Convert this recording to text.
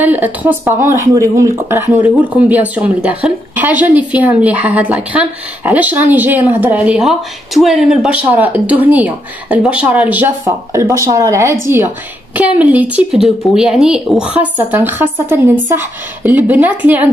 Transparent، راح نوريه لكم bien sûr من الداخل. الحاجة اللي فيها مليحة هاد la crème، علاش راني جاية نهضر عليها، توالم البشرة الدهنية، البشرة الجافه، البشرة العادية، كامل les types de peau يعني. وخاصة خاصة ننصح البنات اللي عندهم.